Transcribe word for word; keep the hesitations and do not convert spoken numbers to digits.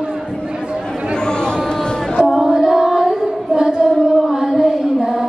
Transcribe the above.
طلع البدر علينا.